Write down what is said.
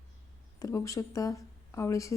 तर बघू शकता आवळे.